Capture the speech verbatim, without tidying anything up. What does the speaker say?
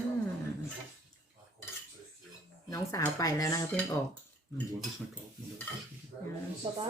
มน้องสาวไปแล้วนะคะเพิ่งออก Ja, boven is een koud, maar dat is Papa.